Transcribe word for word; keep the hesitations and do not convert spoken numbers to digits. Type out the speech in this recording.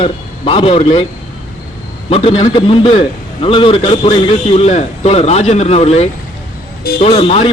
பாபு அவர்களே, மற்றும் எனக்கு முன்பு நல்லதொரு கருத்துரை நிகழ்த்தியுள்ள தோழர் ராஜேந்திரன் அவர்களே, தோழர் மாரி.